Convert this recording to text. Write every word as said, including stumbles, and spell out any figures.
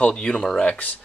Called Unimarex.